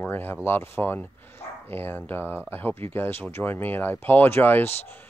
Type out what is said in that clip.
We're going to have a lot of fun, and I hope you guys will join me. And I apologize.